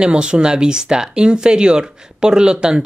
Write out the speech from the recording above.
Tenemos una vista inferior, por lo tanto.